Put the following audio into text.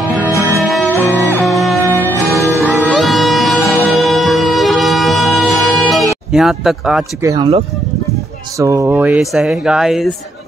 यहाँ तक आ चुके हैं हम लोग। सो ऐसा है गाइस।